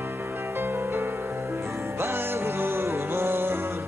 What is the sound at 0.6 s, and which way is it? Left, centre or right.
Music, right.